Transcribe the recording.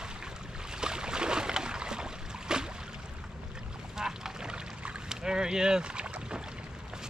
There he is.